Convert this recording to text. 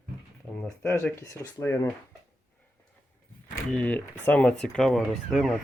Там у нас теж якісь рослини. І сама цікава рослина.